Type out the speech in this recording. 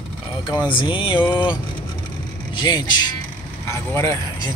Ó, o Cauãzinho. Gente, agora a gente